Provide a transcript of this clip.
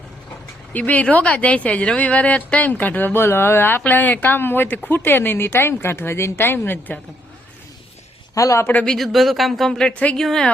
એ બે રોગા જાય છે આજ રવિવારે ટાઈમ કાઢવા. બોલો, હવે આપણે અહીંયા કામ હોય તો ખૂટે નહીં, ટાઈમ કાઢવા જઈને ટાઈમ નથી જતો. હાલો, આપણે બીજું બધું કામ કમ્પ્લીટ થઈ ગયું હે.